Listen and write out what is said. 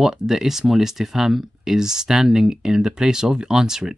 What the Ismul Istifham is standing in the place of, answer it.